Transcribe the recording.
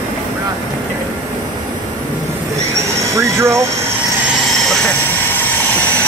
We're not. Pre-drill.